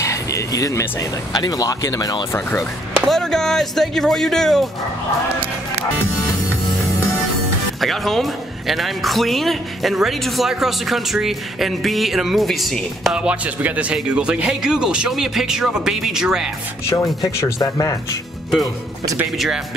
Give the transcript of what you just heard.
You didn't miss anything. I didn't even lock into my nollie front crook. Later, guys, thank you for what you do. I got home and I'm clean and ready to fly across the country and be in a movie scene. Watch this, we got this Hey Google thing. Hey Google, show me a picture of a baby giraffe. Showing pictures that match. Boom. That's a baby giraffe.